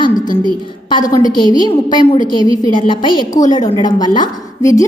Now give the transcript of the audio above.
అందుతుంది. 11 kV, 33 kV ఫీడర్లపై ఎక్కువ load ఉండడం వల్ల విద్యుత్.